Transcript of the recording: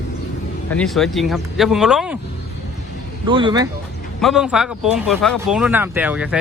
อันนี้สวยจริงครับอย่าเพิ่งเอาลง ดูอยู่ไหม มาเบิ่งฝากระโปรงเปิดฝากระโปรงแล้วน้ำแตกออกจากไส